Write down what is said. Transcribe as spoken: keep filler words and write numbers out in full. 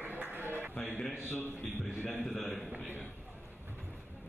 Fa ingresso il Presidente della Repubblica.